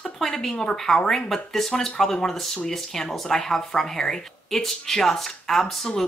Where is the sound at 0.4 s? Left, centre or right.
Centre.